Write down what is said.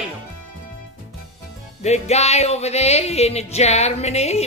The guy over there in Germany,